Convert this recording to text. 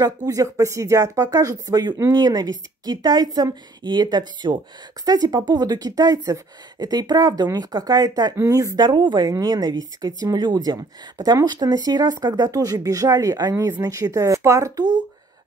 Джакузях посидят, покажут свою ненависть к китайцам, и это все. Кстати, по поводу китайцев, это и правда, у них какая-то нездоровая ненависть к этим людям. Потому что на сей раз, когда тоже бежали они, значит, в порту,